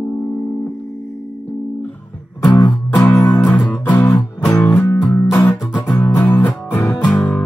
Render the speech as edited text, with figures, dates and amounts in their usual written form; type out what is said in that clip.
(no speech)